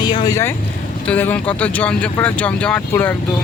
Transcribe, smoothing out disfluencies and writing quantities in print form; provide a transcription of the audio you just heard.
ইয়ে হয়ে যায়। তো দেখুন কত জমজম, পুরো জমজমাট পুরো একদম।